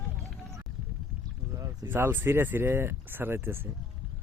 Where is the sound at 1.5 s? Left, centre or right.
Right.